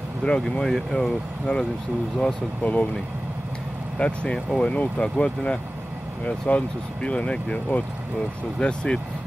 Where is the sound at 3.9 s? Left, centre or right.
Centre.